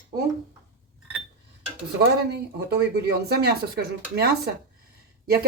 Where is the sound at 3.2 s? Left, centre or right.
Right.